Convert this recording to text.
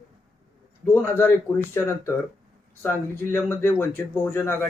2019च्या नंतर सांगली जिल्ह्यामध्ये वंचित बहुजन आघाडी.